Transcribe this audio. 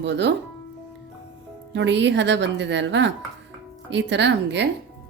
ನೋಡಿ, ಈ ಹದ ಬಂದಿದೆ ಅಲ್ವಾ? ಈ ಥರ ನಮಗೆ.